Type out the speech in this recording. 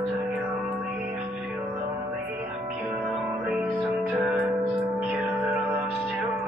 I get lonely, I feel lonely, I get lonely sometimes. I get a little lost in.